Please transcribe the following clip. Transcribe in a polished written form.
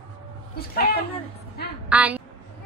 कुछ खाया? हाँ।